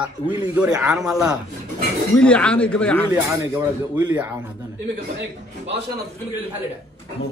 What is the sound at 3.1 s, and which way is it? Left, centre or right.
Speech, centre.